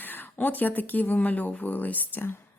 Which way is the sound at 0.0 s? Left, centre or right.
Left.